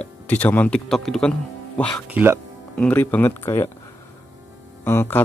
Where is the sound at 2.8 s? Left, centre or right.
Centre.